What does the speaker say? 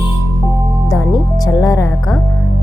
దాన్ని చల్లారాక.